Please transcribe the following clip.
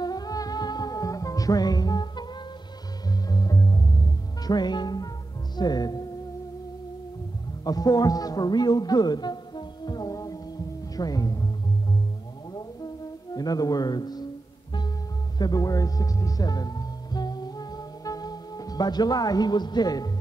Train, train said, a force for real good, train. In other words, February 67. By July, he was dead.